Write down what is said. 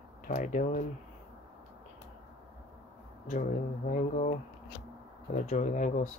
Ty Dillon, Joey Lango, another Joey Lango.